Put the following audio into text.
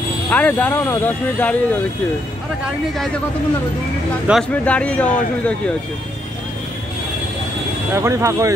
আরে দাঁড়াও না, 10 মিনিট দাঁড়িয়ে যাও, দেখি। আরে গাড়ি নিয়ে যাইতে কতক্ষণ লাগবে? 2 মিনিট লাগবে। 10 মিনিট দাঁড়িয়ে যাওয়া, অসুবিধা কি আছে? এখনই ফাঁকা হয়ে।